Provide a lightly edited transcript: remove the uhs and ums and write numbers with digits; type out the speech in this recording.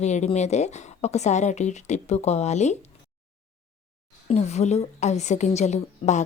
వేడి మీదే ఒకసారి అటు ఇటు తిప్పుకోవాలి. నువ్వులు, అవిసె గింజలు బాగా.